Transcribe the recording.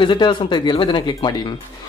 Visitors ಅಂತ ಇದೆಯಲ್ವಾ, ಇದನ್ನ ಕ್ಲಿಕ್ ಮಾಡಿ.